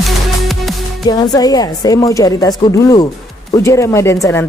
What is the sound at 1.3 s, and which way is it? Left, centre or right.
Speech, centre.